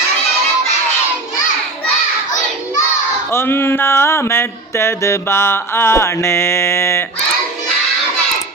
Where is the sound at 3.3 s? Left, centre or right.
Left.